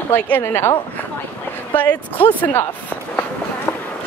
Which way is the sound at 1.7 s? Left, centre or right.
Left.